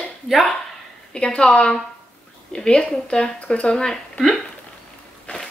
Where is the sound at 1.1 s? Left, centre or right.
Centre.